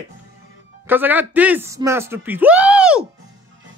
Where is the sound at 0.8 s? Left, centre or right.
Centre.